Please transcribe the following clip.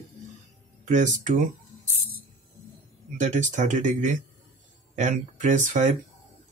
Press 2, that is 30 degree, and press 5.